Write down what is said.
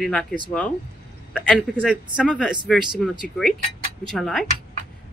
Like as well, and because some of it is very similar to Greek, which I like.